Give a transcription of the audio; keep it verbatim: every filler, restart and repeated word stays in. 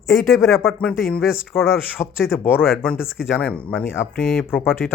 এই টাইপের অ্যাপার্টমেন্টে ইনভেস্ট করার সবচাইতে বড় অ্যাডভান্টেজ কি জানেন? মানে আপনি প্রপার্টিটা।